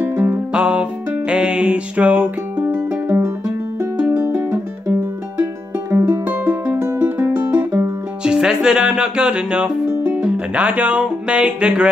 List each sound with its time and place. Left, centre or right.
0.0 s music: right
0.5 s music: centre